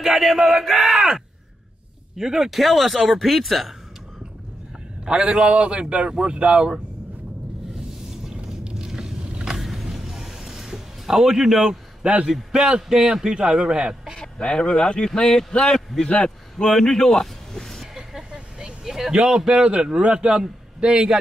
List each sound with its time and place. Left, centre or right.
0.0 s speech: centre
5.0 s a man's voice: right
8.6 s vehicle: centre
9.6 s a sound: centre
12.0 s a man's voice: right
14.1 s speech: centre
16.6 s speech: centre
17.9 s vehicle: centre
18.9 s a man's voice: centre